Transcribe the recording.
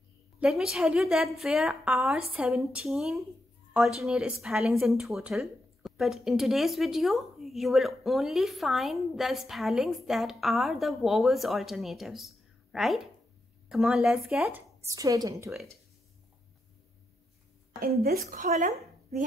Let me tell you that there are 17 alternate spellings in total, but in today's video, you will only find the spellings that are the vowels alternatives, right? Come on, let's get straight into it. In this column, we